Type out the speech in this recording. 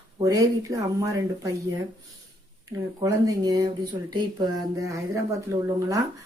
ஒரே வீட்டில் அம்மா 2 பையன் குழந்தைங்க அப்படின்னு சொல்லிட்டு இப்போ அந்த ஹைதராபாத்தில் உள்ளவங்களாம்.